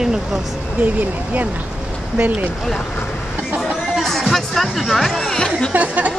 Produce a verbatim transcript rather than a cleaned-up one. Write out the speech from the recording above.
Los dos. Y ahí viene Diana, Belén. Hola. This is quite standard, right?